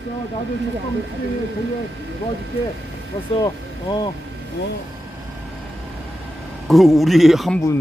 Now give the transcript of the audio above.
나도 조금 도와줄게. 알았어. 그 우리 한 분.